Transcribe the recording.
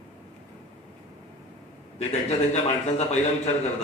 ते त्यांच्या त्यांच्या माणसांचा पहिला विचार करतात.